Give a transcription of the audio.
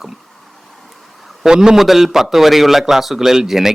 1 മുതൽ 10 വരെയുള്ള ക്ലാസുകളിൽ.